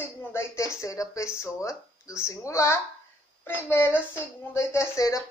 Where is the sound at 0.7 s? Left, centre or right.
Left.